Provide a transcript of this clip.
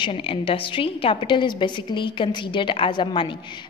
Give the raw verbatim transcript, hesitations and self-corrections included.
Industry. Capital is basically considered as a money.